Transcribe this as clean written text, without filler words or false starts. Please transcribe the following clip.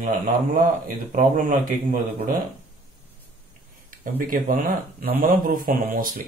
நார்மலாக இது ப்ராப்ளம்லாம் கேட்கும்போது கூட எப்படி கேட்பாங்கன்னா, நம்ம தான் ப்ரூஃப் பண்ணணும் மோஸ்ட்லி.